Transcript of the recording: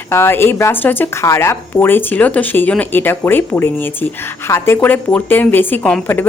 এই ব্রাশটা হচ্ছে খারাপ পড়েছিল, তো সেই জন্য এটা করেই পরে নিয়েছি। হাতে করে পরতে আমি বেশি কমফোর্টেবল।